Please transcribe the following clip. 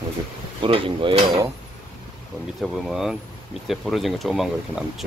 이렇게 부러진 거예요. 그 밑에 보면 밑에 부러진 거 조그만 거 이렇게 남죠.